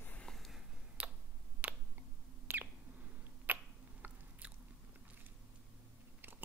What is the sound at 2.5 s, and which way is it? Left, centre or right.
Bird, right.